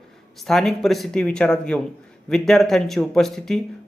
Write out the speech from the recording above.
स्थानिक परिस्थिती विचारात घेऊन विद्यार्थ्यांची उपस्थिती.